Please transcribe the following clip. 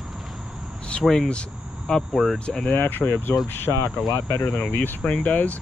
Swings upwards, and it actually absorbs shock a lot better than a leaf spring does.